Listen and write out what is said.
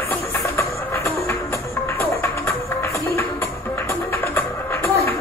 6, 5, 4, 3, 2, 1.